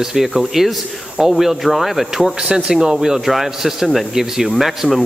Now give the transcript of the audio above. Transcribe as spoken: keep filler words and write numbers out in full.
This vehicle is all-wheel drive, a torque-sensing all-wheel drive system that gives you maximum